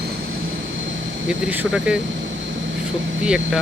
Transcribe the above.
এই দৃশ্যটাকে সত্যি একটা।